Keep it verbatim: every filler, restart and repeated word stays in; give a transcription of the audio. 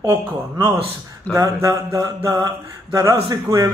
Oko, nos, da, da, da, da, da razlikuje.